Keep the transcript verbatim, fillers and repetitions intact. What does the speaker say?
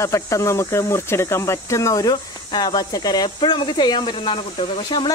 പെട്ടെന്ന് നമുക്ക് മുറിച്ചെടുക്കാൻ പറ്റുന്ന ഒരു പച്ചക്കറി എപ്പോഴും നമുക്ക് ചെയ്യാൻ പറ്റുന്നതാണ് കുട്ടികൾക്ക്. പക്ഷെ നമ്മൾ